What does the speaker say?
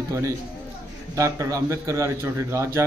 Doctor Ambedkar గారు ఇచ్చినటువంటి రాజ్యాంగ.